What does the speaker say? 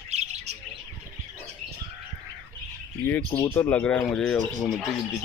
ये कबूतर लग रहा है मुझे, उसको मिलती जुलती।